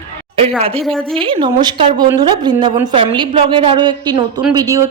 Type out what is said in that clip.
রাধে রাধে, নমস্কার বন্ধুরা, বৃন্দাবন ফ্যামিলি ব্লগের আরও একটি নতুন ভিডিও।